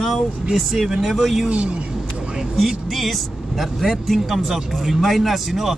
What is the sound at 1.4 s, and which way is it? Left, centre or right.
Speech, right.